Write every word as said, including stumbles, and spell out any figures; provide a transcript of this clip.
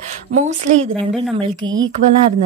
Mostly இது ரெண்டும் நம்மளுக்கு ஈக்குவலாக இருந்தது.